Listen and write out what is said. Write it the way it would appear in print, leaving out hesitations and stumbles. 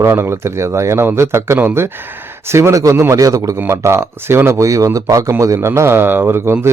புராணங்களை தெரிஞ்சது தான். ஏன்னா வந்து தக்கன் வந்து சிவனுக்கு வந்து மரியாதை கொடுக்க மாட்டான். சிவனை போய் வந்து பார்க்கும்போது என்னென்னா அவருக்கு வந்து